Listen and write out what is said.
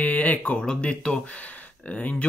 Ecco, l'ho detto in